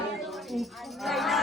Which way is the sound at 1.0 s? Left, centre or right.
Centre.